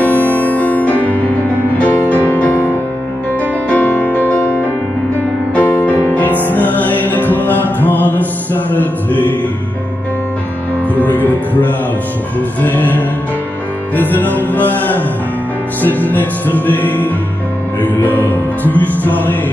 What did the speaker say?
It's 9 o'clock on a Saturday. The regular crowd shuffles in. There's an old man sitting next to me, making love to his Johnny.